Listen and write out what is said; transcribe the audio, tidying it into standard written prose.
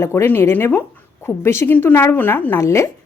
করে নেড়ে নেব, খুব বেশি কিন্তু নাড়বো না, নাড়লে